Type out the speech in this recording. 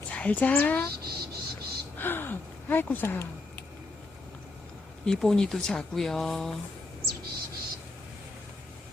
잘 자. 아이고 자. 이본이도 자고요.